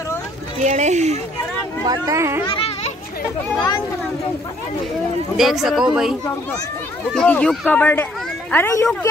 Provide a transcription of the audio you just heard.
केले बांटे हैं, देख सको भाई, क्योंकि युग का बर्थडे। अरे युग।